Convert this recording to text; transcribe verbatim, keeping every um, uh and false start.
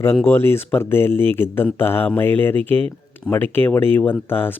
ರಂಗೋಲಿ ಸ್ಪರ್ಧೆಯಲ್ಲಿ ಗೆದ್ದಂತಹ ಮಹಿಳೆಯರಿಗೆ ಮಡಕೆ ಒಡೆಯುವಂತಹ.